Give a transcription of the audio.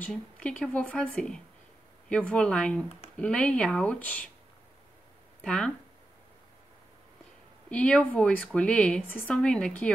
O que que eu vou fazer? Eu vou lá em Layout, tá? E eu vou escolher, vocês estão vendo aqui,